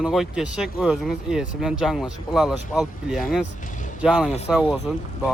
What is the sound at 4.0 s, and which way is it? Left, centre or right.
Speech, centre.